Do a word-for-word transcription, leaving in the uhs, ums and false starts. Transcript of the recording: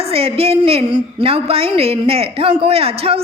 ဆယ်ပြည့်နှစ်နောက်ပိုင်းတွေနဲ့တစ်ထောင့်ကိုးရာခြောက်